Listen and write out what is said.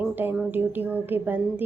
Time duty ಹೋಗಿ ಬಂದು.